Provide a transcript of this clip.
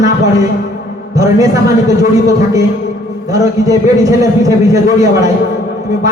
না পড়ে, ধরো নেশা পানিতে জড়িত থাকে, ধরো কি যে বেড়ি ছেলের পিছে পিছে দৌড়িয়ে বেড়ায়, তুমি।